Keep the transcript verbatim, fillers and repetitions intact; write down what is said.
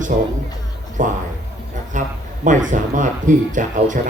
สองฝ่ายนะครับ ไม่สามารถที่จะเอาชนะ